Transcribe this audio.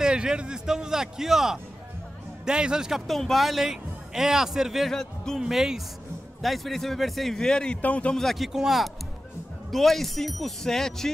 Cervejeiros, estamos aqui, ó. 10 anos de Capitão Barley é a cerveja do mês da experiência Beber Sem Ver. Então estamos aqui com a 257.